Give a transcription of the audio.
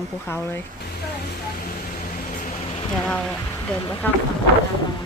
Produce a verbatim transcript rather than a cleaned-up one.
ภูเขาเลย เดี๋ยวเราเดินไปข้างฝั่งนะคะ